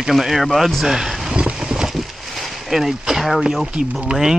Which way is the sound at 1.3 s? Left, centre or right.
Right.